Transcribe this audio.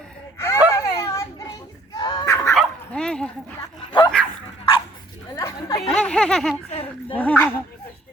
Ay, Diyos ko.